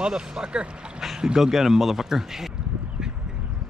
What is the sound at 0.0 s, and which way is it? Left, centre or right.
Speech, right.